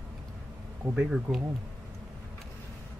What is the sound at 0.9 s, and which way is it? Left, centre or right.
Speech, centre.